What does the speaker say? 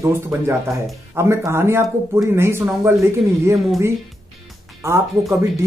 दोस्त बन जाता है। अब मैं कहानी आपको पूरी नहीं सुनाऊंगा, लेकिन ये मूवी आपको कभी।